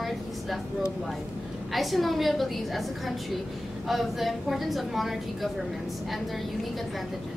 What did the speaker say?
Monarchies left worldwide. Icenomia believes as a country of the importance of monarchy governments and their unique advantages.